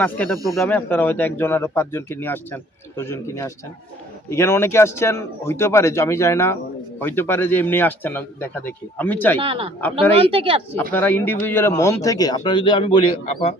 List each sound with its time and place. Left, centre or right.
0.0 s speech: centre
9.4 s a woman's voice: right
10.9 s speech: centre; by 13.6 s left